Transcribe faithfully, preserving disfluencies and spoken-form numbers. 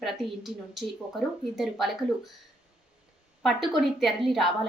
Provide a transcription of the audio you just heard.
ప్రతి ఇంటి నుంచి ఒకరు ఇద్దరు పలకలు పట్టుకొని తరలి రావాలని.